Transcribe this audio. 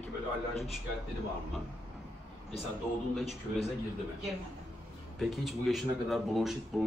Peki böyle alerjik şikayetleri var mı? Mesela doğduğunda hiç küveze girdi mi? Girmedi. Peki hiç bu yaşına kadar bronşit,